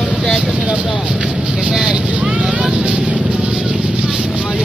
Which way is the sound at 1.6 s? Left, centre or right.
Right.